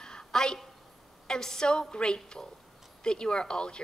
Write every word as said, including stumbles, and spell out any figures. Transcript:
I am so grateful that you are all here.